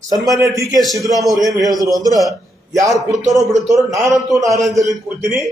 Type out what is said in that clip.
ಸನ್ಮಾನ್ಯ DK Siddaramaiah ಅವ್ರು ಏನು ಹೇಳಿದ್ರು ಅಂದ್ರೆ, ಯಾರು ಕೊಡ್ತಾರೋ ಬಿಡ್ತಾರೋ, ನಾನಂತೂ ನಾರಾಯಣದಲ್ಲಿ ಕೊಡ್ತೀನಿ.